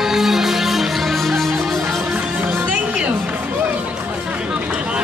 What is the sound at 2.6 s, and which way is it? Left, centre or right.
Music, right.